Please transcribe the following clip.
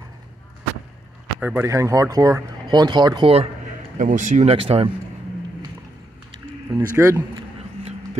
Everybody hang hardcore, haunt hardcore, and we'll see you next time. Everything's good.